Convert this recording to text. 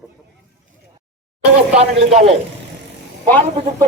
ದೇವಸ್ಥಾನಗಳಿದ್ದಾವೆ. ಪಾದಪೂಜೆ.